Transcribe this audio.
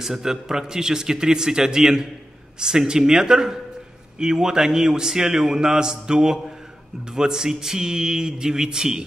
Это практически 31 сантиметр. И вот они усели у нас до 29.